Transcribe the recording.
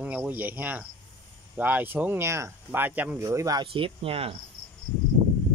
Nha quý vị ha. Rồi xuống nha, 350 bao ship nha.